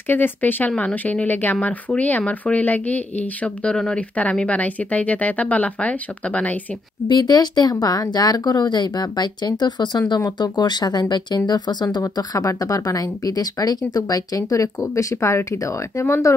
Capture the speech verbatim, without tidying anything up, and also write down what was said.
আজকে যে স্পেশাল মানুষ এই নইলে গিয়ে আমার ফুড়ি, আমার ফুড়ি লাগি এই সব ধরনের ইফতার আমি বানাইছি, তাই যে তাই এটা বালা পায় সবটা বানাইছি। বিদেশ দেখবা যার ঘরেও যাইবা বাচ্চাইন্তর পছন্দ মতো ঘর সাজাইন, বাচ্চাইন্তর পছন্দ মতো খাবার দাবার বানাইন। বিদেশ বাড়ি কিন্তু বাচ্চাইন্তরে খুব বেশি প্রায়োরিটি দেওয়া হয়। যেমন ধরো।